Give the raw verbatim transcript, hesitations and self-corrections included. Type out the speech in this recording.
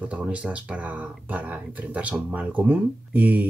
Protagonistas para, para enfrentarse a un mal común y.